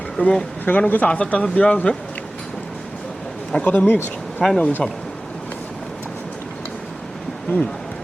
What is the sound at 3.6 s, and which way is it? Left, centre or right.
Speech, left.